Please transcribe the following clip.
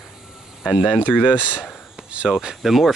and then through this. So the more